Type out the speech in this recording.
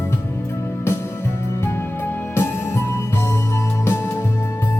(no speech)